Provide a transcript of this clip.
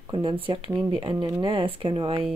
كنا متيقنين بان الناس كانوا.